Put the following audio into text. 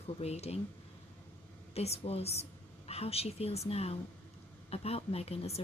Reading. This was how she feels now about Meghan as a